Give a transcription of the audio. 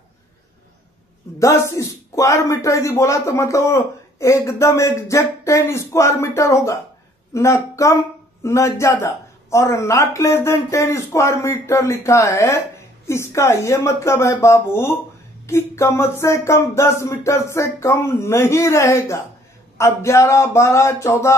10 square metre यदि बोला तो मतलब एकदम exact 10 square metre होगा, न कम न ज्यादा। और not less than 10 square metre लिखा है, इसका ये मतलब है बाबू कि कम से कम 10 मीटर से कम नहीं रहेगा। अब 11, 12, 14।